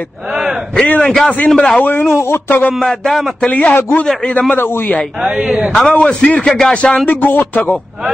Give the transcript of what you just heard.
Ciidankaas in madaxweynuhu u tago maadaama taliyaha guud ee ciidamada uu yahay, ama wasiirka gaashaandhiggu u tago.